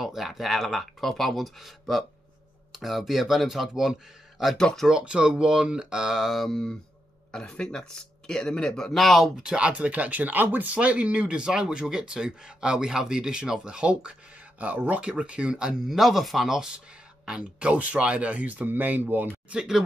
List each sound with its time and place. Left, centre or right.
0.0 s speech: centre
4.6 s speech: centre
5.0 s speech: centre
6.4 s speech: centre
9.4 s speech: centre
9.7 s speech: right
15.9 s speech: centre; by 19.2 s right
19.5 s speech: centre